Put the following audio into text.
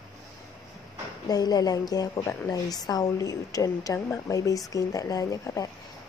Đây là làn da của bạn này sau liệu trình trắng mặt Baby Skin tại Lao nha các bạn.